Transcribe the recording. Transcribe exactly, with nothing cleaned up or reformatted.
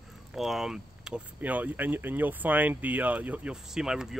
Um, or, you know, and, and you'll find the, uh, you'll, you'll see my review.